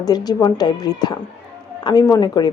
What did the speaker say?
জীবনটাই বৃথা আমি মনে করি।